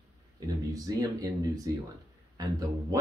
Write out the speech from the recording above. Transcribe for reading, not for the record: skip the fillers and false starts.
in a museum in New Zealand. And the